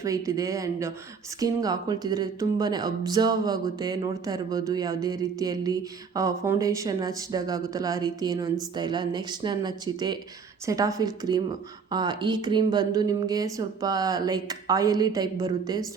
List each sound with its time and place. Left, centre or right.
0.0 s speech: centre